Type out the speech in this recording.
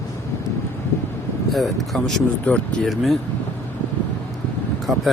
Evet, kamışımız 4.20. Kapel.